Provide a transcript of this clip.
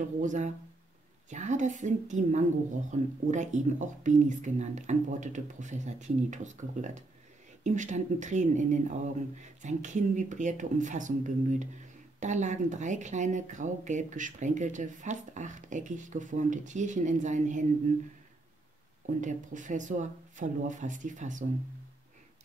Rosa. Ja, das sind die Mangorochen oder eben auch Benis genannt, antwortete Professor Tinnitus gerührt. Ihm standen Tränen in den Augen, sein Kinn vibrierte um Fassung bemüht. Da lagen drei kleine, grau-gelb gesprenkelte, fast achteckig geformte Tierchen in seinen Händen, und der Professor verlor fast die Fassung.